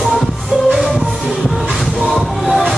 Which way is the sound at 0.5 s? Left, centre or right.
Centre.